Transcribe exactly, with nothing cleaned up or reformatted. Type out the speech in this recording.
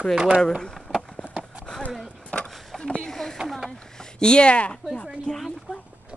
Grade, whatever. Alright. I'm getting close to my Yeah. Yeah, place where I need to be. get out of the way.